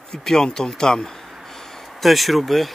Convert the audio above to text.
I piątą tam. Te śruby.